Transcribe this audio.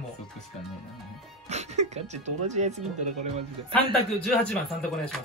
そこしかねえな。ガチ泥仕合すぎんだろこれマジで。 3択、18番3択お願いします。